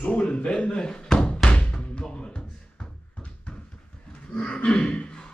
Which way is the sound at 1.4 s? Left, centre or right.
Left.